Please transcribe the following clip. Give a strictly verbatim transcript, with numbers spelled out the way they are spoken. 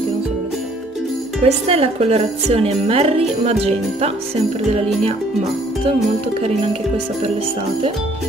Non solo l'estate. Questa è la colorazione Merry Magenta, sempre della linea Matte, molto carina anche questa per l'estate.